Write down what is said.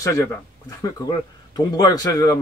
역사재단, 그 다음에 그걸 동북아 역사재단.